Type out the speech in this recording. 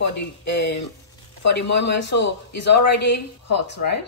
For the moi moi, so it's already hot, right?